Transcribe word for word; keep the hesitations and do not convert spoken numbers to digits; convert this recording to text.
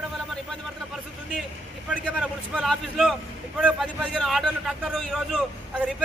వల్ల మన ఇబ్బంది పడుతున్న పరిస్థితి ఉంది. ఇప్పటికే మన మున్సిపల్ ఆఫీస్లో ఇప్పుడే పది పదిహేను ఆటోలు, ట్రాక్టర్లు ఈరోజు అది రిపేర్.